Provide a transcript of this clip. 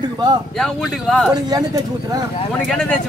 வா, என் வீட்டுக்கு வா, உனக்கு எண்ணெய் தேய்ச்சி ஊத்துறேன். உனக்கு எண்ணெய் தேய்ச்சி.